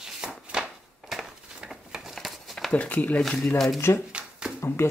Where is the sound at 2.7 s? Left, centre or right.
Left.